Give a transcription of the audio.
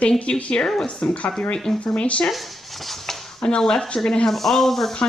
Thank you here with some copyright information. On the left, you're going to have all of our